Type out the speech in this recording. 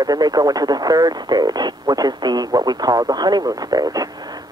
Then they go into the third stage, which is what we call the honeymoon stage.